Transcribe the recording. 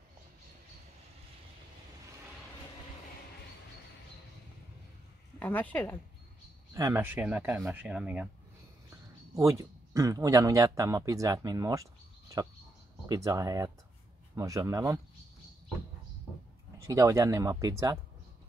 Elmeséled? Elmesélem, igen. Ugyanúgy ettem a pizzát, mint most, csak pizza helyett most zsömle van. És így, ahogy enném a pizzát,